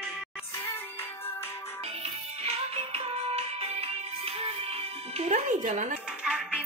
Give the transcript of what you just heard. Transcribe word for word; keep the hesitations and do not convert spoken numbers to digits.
पूरा नहीं जलाना।